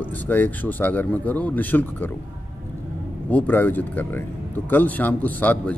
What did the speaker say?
इसका एक शो सागर में करो, निःशुल्क करो, वो प्रायोजित कर रहे हैं। तो कल शाम को 7 बजे।